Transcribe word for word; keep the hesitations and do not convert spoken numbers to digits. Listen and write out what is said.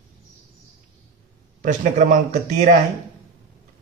प्रश्न क्रमांक तेरा आहे.